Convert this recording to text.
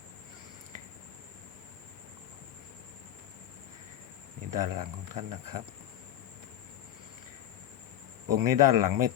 นี่ด้านหลังของท่านนะครับ องค์นี้ด้านหลังไม่